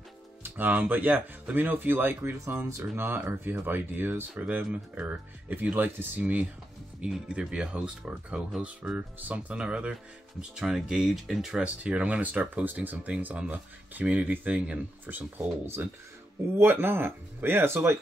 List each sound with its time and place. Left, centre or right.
0.4 s speech: right
7.0 s speech: centre
8.9 s speech: right; by 11.6 s centre
11.6 s speech: right
15.3 s speech: right